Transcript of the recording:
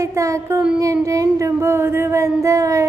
தாக்கும் என்றென்றும் போது வந்த.